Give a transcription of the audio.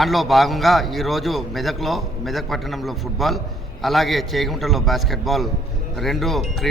దానిలో భాగంగా ఈరోజు మెదక్ పట్టణంలో ఫుట్బాల్, అలాగే చేగుంటలో బాస్కెట్బాల్ రెండు.